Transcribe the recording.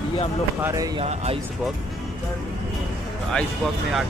ये हम लोग खा रहे हैं यहाँ आइसबर्ग। आइसबर्ग में।